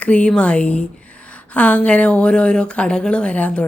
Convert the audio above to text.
ക്രീമായി, അങ്ങനെ ഓരോരോ കടകൾ വരാൻ തുടങ്ങി.